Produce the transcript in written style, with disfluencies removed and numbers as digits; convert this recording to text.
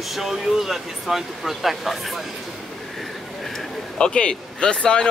Show you that he's trying to protect us. Okay, the sign.